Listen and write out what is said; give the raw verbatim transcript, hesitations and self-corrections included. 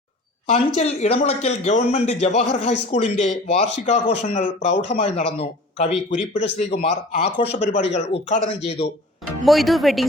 Anchal Edamulakkal government Jawahar ഹൈസ്കൂളിന്റെ വാർഷികാഘോഷങ്ങൾ പ്രൗഢമായി നടന്നു. കവി കുരീപ്പുഴ ശ്രീകുമാർ ആഘോഷ പരിപാടികൾ ഉദ്ഘാടനം ചെയ്തു. മൊയ്തു വെഡിംഗ്.